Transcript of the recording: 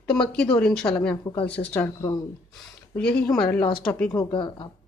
तो मक्की दौर इंशाल्लाह मैं आपको कल से स्टार्ट कराऊंगी। तो यही हमारा लास्ट टॉपिक होगा। आप।